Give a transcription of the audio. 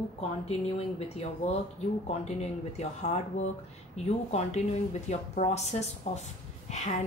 Continuing with your work, you continuing with your hard work, you continuing with your process of